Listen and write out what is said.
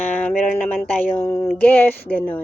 Meron naman tayong gift, gano'n.